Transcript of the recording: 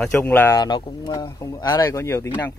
Nói chung là nó cũng không, đây có nhiều tính năng.